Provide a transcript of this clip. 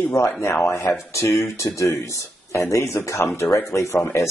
Right now I have two to-dos, and these have come directly from